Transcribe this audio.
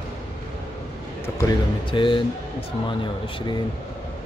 تقريبا 228.